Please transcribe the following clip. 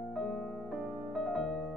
(no speech)